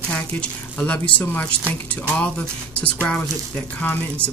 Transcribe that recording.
Package. I love you so much. Thank you to all the subscribers that comment and